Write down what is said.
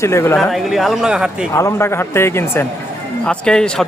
ছিল এগুলো না? এগুলি আলমডাঙ্গা হাট থেকে। আলমডাঙ্গা হাট থেকে কিনছেন। আজকে এই।